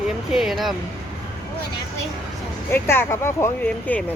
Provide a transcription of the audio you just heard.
MK นำ โอ้ยนะเฮ้ย เอ็กตาเขาเอาของอยู่ MK แม่